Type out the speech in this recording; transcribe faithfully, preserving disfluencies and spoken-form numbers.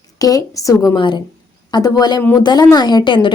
K Sukumaran. അതുപോലെ മുതല നായാട്ട് എന്നൊരു